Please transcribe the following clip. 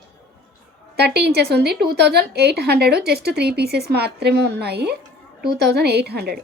30 inches ఉంది. 2800. Just 3 pieces మాత్రమే ఉన్నాయి. 2800.